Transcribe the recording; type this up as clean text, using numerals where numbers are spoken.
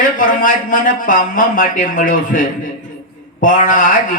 પરમાત્માને પામવા માટે મળ્યો છે, પણ આ.